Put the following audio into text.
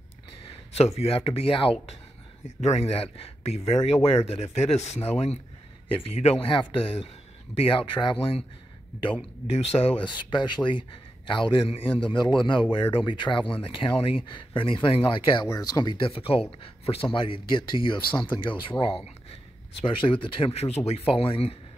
So if you have to be out during that, be very aware that if it is snowing, if you don't have to be out traveling, don't do so, especially out in the middle of nowhere. Don't be traveling the county or anything like that where it's going to be difficult for somebody to get to you if something goes wrong, especially with the temperatures will be falling.